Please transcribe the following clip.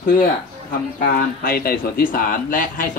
เพื่อทำการไปไต่สวนที่ศาลและให้